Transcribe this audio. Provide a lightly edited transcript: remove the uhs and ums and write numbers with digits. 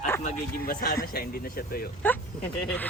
At magiging basa na siya, hindi na siya tuyo.